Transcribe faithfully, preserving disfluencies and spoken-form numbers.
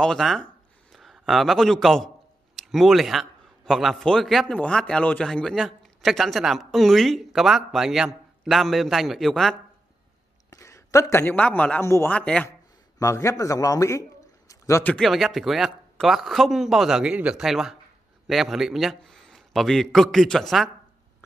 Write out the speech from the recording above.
Báo giá. À, bác có nhu cầu mua lẻ hoặc là phối ghép những bộ hát thì alo cho anh Nguyễn nhé. Chắc chắn sẽ làm ưng ý các bác và anh em đam mê âm thanh và yêu hát. Tất cả những bác mà đã mua bộ hát nhà em mà ghép với dòng loa Mỹ do trực tiếp mà ghép thì có lẽ các bác không bao giờ nghĩ đến việc thay loa. Đây em khẳng định nhé, bởi vì cực kỳ chuẩn xác.